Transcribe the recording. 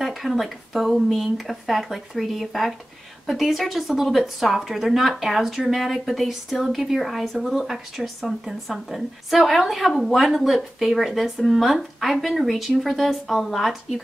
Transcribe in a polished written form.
That kind of like faux mink effect, like 3D effect. But these are just a little bit softer. They're not as dramatic, but they still give your eyes a little extra something something. So I only have one lip favorite this month. I've been reaching for this a lot. You